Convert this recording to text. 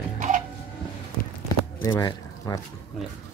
Ini Pak, maaf. Iya.